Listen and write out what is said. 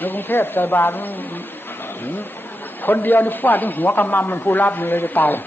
ในกรุงเทพใส่บาตร คนเดียวนี่ฟาดถึงหัวกำมัมมันผู้รับมันเลยจะตาย